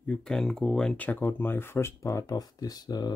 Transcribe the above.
You can go and check out my first part of this